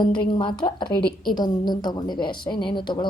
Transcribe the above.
Ring ಮಾತ್ರ ready. ಇದೊಂದನ್ನು ತೊಗೊಂಡಿದ್ವಿ ಅಷ್ಟೇ, ಇನ್ನೇನು ತೊಗೊಳ್ಳೋ.